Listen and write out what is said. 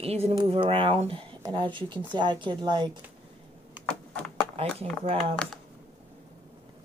Easy to move around, and as you can see, I can grab.